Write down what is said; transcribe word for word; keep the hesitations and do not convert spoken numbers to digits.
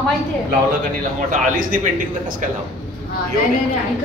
माहिती आहे. लावलं का नाही लावलं? म्हटलं आलीच नाही पेंटिंग तर कसं काय लावलं? हा, नाही नाही नाही.